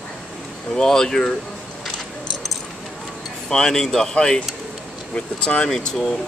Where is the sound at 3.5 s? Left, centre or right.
Centre.